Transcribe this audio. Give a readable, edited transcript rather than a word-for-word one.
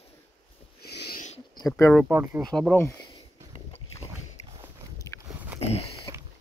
Я первую партию собрал.